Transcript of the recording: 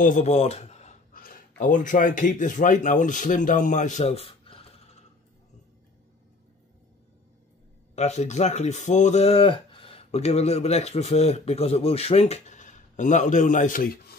Overboard. I want to try and keep this right and I want to slim down myself. That's exactly 4 there. We'll give it a little bit extra for because it will shrink, and that'll do nicely.